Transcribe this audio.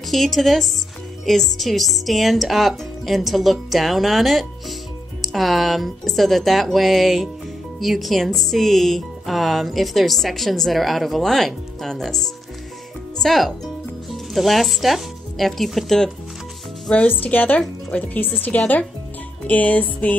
Key to this is to stand up and to look down on it, so that that way you can see if there's sections that are out of a line on this. So the last step after you put the rows together or the pieces together is the